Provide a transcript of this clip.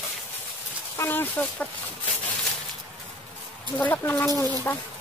Sana yung supot ko. Bulok naman yung iba.